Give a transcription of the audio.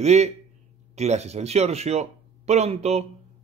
Clase San Giorgio, Pronto,